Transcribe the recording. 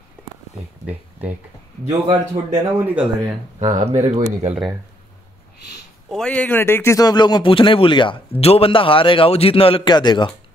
देख देख देख, जो कार्ड छोड़ देना वो निकल रहे हैं। हाँ अब मेरे को ही निकल रहे हैं। ओ भाई एक मिनट, एक चीज तो मैं ब्लॉग में पूछना ही भूल गया, जो बंदा हारेगा वो जीतने वाले को क्या देगा?